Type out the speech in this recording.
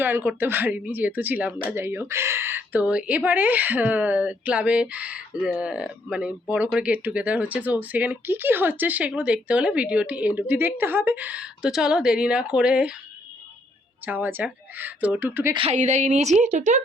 Join করতে পারিনি, যেহেতু ছিলাম না, যাই হোক। তো এবারে ক্লাবে মানে বড় করে গেট টুগেদার হচ্ছে, তো সেখানে কি কি হচ্ছে সেগুলো দেখতে হলে ভিডিওটি এন্ড অবধি দেখতে হবে। তো চলো দেরি না করে যাওয়া যাক। তো টুকটুকে খাইয়ে দাইয়ে নিয়েছি। টুকটুক।